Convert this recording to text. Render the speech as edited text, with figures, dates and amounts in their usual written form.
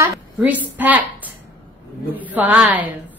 Respect. 5.